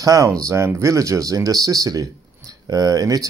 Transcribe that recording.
Towns and villages in the Sicily, in Italy.